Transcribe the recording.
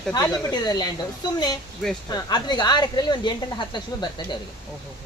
ಖಾಲಿ ಬಿಟ್ಟಿದ್ದಾರೆ ಲ್ಯಾಂಡ್ ಸುಮ್ನೆ. ವೇಸ್ಟ್. ಆದ್ರೆ ಈಗ 6 ಎಕರೆಯಲ್ಲಿ ಒಂದು 8ರಿಂದ 10 ಲಕ್ಷ ರೂಪಾಯಿ ಬರ್ತದೆ ಅವರಿಗೆ.